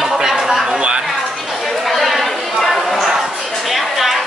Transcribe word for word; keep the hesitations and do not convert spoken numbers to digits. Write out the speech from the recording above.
หมูหวาน